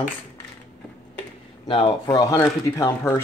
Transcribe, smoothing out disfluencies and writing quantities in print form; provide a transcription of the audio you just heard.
Now, for a 150-pound person,